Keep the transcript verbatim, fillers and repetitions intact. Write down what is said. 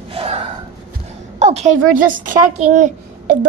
Okay, we're just checking if the